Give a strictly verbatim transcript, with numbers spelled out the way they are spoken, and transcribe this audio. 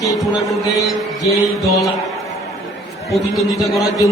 এই টুর্নামেন্টে যেই দল প্রতিদ্বন্দ্বিতা করার জন্য।